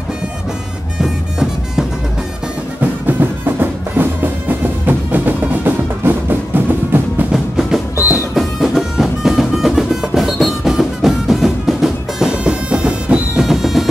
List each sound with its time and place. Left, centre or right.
1.0 s music: centre
2.8 s music: right
7.3 s music: centre